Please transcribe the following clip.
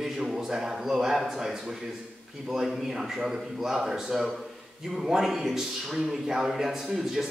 Individuals that have low appetites, which is people like me and I'm sure other people out there. So you would want to eat extremely calorie dense foods just